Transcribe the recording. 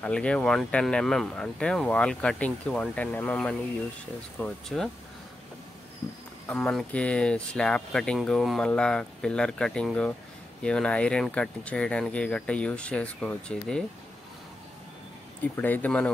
అలాగే 110 mm అంటే wall కటింగ్కి 110 mm అని యూజ్ చేసుకోవచ్చు. మనకి స్లాబ్ కటింగు, మళ్ళా పిల్లర్ కటింగు, ఏమైనా ఐరన్ కటింగ్ చేయడానికి గట్రా యూజ్ చేసుకోవచ్చు ఇది. ఇప్పుడైతే మనం.